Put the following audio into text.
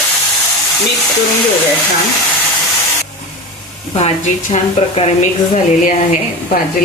Mix करून घेऊया छान. भाजी छान प्रकारे मिक्स झालेली आहे. भाजी.